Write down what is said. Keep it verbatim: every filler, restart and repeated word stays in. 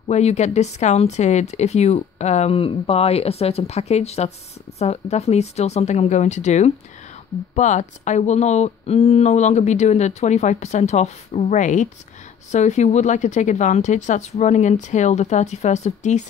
where you get discounted if you um, buy a certain package. That's so definitely still something I'm going to do. But I will no, no longer be doing the twenty-five percent off rate. So if you would like to take advantage, that's running until the thirty-first of December.